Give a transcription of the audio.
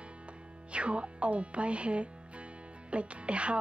I'll buy her like a house.